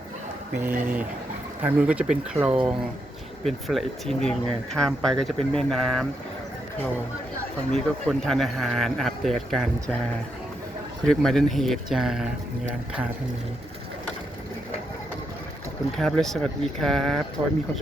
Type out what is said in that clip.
นี่ทางนู้นก็จะเป็นคลองเป็นแฟลตอีกทีหนึ่งข้ามไปก็จะเป็นแม่น้ำ คลองฝั่งนี้ก็คนทานอาหารอาบแดดกันจ้า เรียกมาเดนเฮดจ้ามีร้านค้าทางนี้ ขอบคุณครับและสวัสดีครับขอให้มีความสุข